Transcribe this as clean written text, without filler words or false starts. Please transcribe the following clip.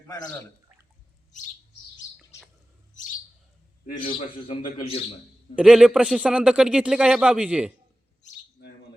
महिना झाला. रेल्वे प्रशासन दखल घेत नाही. रेल्वे प्रशासनानं दखल घेतली का ह्या बाबीचे? नाही.